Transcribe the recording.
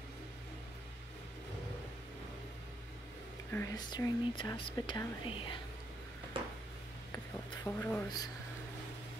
Where history meets hospitality. Look at the old photos.